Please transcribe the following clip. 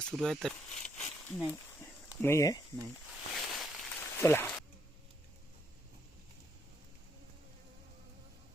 सुरू आहे तर. नाही. नाही आहे. नाही. चला.